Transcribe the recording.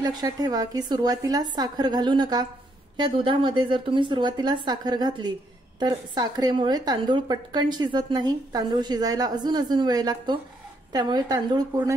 लक्षात ठेवा की सुरुवातीला साखर घालू नका. या दुधामध्ये जर तुम्ही सुरुवातीला साखर घातली तर साखरेमुळे तांदूळ पटकन शिजत नाही, तांदूळ शिजायला अजून अजून वेळ लागतो. त्यामुळे तांदूळ पूर्ण